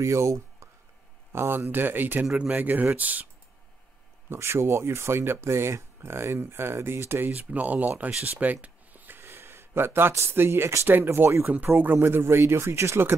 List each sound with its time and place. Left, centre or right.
0.0 s speech: right
1.3 s speech: right
2.3 s speech: right
4.3 s speech: right
7.2 s speech: right
8.2 s a sound: right
10.1 s speech: right
11.4 s speech: right
12.0 s speech: right